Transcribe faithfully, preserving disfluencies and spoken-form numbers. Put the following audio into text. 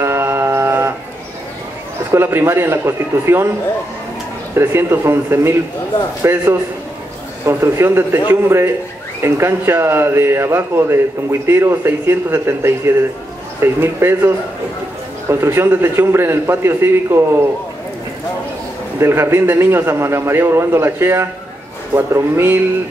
La Escuela Primaria en la Constitución, trescientos once mil pesos. Construcción de techumbre en cancha de abajo de Tunguitiro, seiscientos setenta y seis mil pesos. Construcción de techumbre en el patio cívico del Jardín de Niños Ana María Borbón Lachea, cuatro mil.